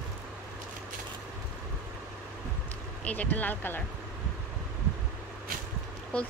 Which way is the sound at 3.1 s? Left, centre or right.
Centre.